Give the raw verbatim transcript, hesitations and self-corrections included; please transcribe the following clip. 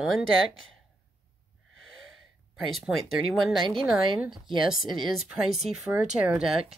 Deck. Price point thirty-one ninety-nine. Yes, it is pricey for a tarot deck.